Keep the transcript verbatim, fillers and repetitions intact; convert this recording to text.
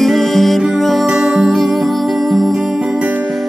Road.